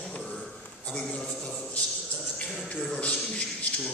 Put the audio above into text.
Horror, I mean, of a character of our species to a